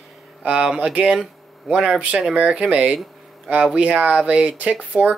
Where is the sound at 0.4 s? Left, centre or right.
Right.